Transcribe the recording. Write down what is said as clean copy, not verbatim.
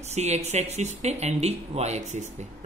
सी x axis पे and D Y axis पे।